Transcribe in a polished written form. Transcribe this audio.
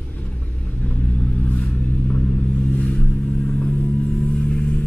(no speech)